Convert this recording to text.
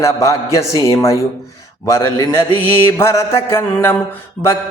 భాగ్యసీమయు వరలినది ఈ భరత ఖండము.